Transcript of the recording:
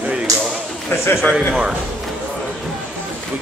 There you go. That's a trademark. We